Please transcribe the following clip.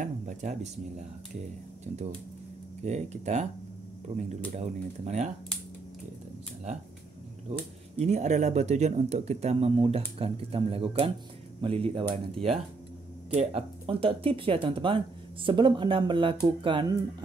Membaca bismillah. Okey, contoh. Okey, kita pruning dulu daun ini teman ya. Okey, tak masalah. Dulu. Ini adalah bertujuan untuk kita memudahkan kita melakukan melilit dawai nanti ya. Okey, untuk tips ya teman-teman, sebelum anda melakukan